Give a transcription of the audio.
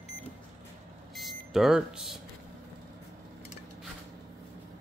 Starts.